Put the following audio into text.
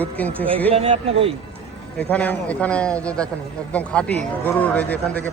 দুধ কিনতেছি। এখানে এখানে যে দেখেন একদম খাঁটি গরুর, এই যে এখান থেকে।